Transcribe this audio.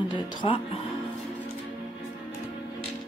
1, 2, 3.